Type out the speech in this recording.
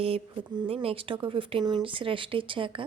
అయిపోతుంది. నెక్స్ట్ ఒక 15 minutes rest ఇచ్చాక.